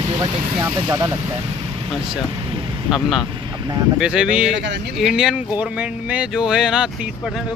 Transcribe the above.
का टैक्स यहाँ पे ज़्यादा लगता है। अच्छा, अपना यहाँ वैसे भी इंडियन गवर्नमेंट में जो है ना 30%